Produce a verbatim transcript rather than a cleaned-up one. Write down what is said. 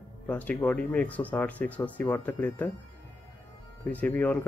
Plastic body में एक सौ साठ से एक सौ अस्सी वाट तक लेता है। तो इसे भी ऑन।